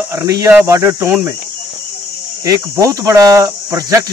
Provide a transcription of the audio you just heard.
Arniya border town में एक बहुत बड़ा प्रोजेक्ट।